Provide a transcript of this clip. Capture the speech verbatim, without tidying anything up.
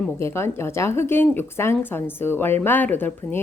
목에 건 여자 흑인 육상 선수 월마 루돌프는.